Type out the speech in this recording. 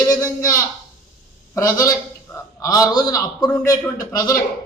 ఏ విధంగా ప్రజల ఆ రోజున అప్పుడు ఉండేటువంటి ప్రజలకు.